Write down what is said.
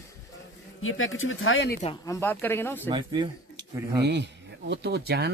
ये पैकेज में था या नहीं था? हम बात करेंगे ना उससे। नहीं, वो तो जान।